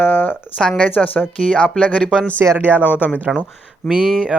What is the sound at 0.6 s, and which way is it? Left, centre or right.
Speech, centre.